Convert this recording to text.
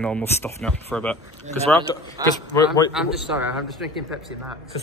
Normal stuff now for a bit. Because we're out. I'm just sorry, I'm just drinking Pepsi Max.